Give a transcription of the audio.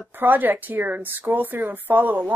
project here and scroll through and follow along.